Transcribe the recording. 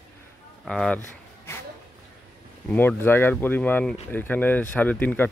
আর মোট জায়গার পরিমাণ এখানে 3.5 কাঠা।